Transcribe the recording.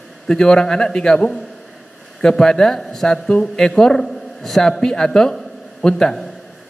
7 orang anak digabung kepada satu ekor sapi atau unta.